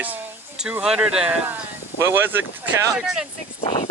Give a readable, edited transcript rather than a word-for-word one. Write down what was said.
200 and... What was the count? 216.